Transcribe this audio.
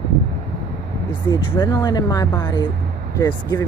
Is the adrenaline in my body just giving